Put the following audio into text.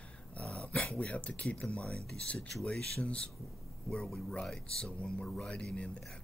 We have to keep in mind these situations where we write. So when we're writing in